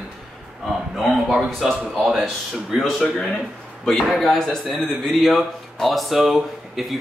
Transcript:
Normal barbecue sauce with all that real sugar in it. But yeah, guys, that's the end of the video. Also, if you